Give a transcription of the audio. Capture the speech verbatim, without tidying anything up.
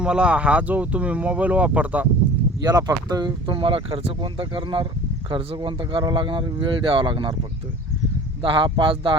मला हा जो तुम्ही मोबाईल वापरता, याला फक्त तुम्हाला खर्च कोणता करणार, खर्च कोणता करावा लागणार, वेळ द्यावा लागणार फक्त दहा पाच दहा.